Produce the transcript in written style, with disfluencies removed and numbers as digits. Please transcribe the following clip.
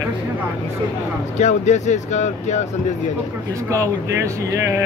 क्या उद्देश्य है इसका और क्या संदेश दिया जाए? इसका उद्देश्य यह है।